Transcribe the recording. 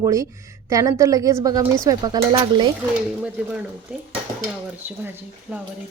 त्यानंतर लगेच बघा मी स्वयंपाकाला लागले. ग्रेव्हीमध्ये बनवते फ्लावरची भाजी. फ्लावर.